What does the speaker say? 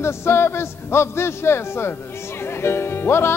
The service of this here service. What I